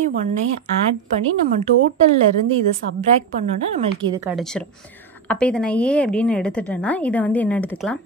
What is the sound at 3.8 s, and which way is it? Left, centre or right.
Speech, centre.